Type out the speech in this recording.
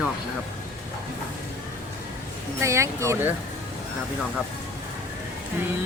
น้องนะครับ ได้ยังกิน เอาเด้อนะครับพี่น้องครับ ไหน